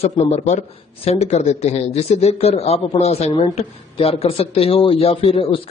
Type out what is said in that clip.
Number पर send कर देते हैं, जिसे देखकर आप अपना असाइनमेंट तैयार कर सकते हो या फिर उस।